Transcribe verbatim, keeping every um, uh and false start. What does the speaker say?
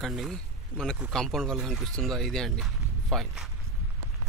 అండి మనకు compound wall కనిపిస్తుందో ఇదే అండి. ఫైన్.